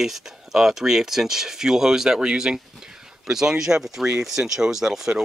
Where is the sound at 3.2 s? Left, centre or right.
Centre.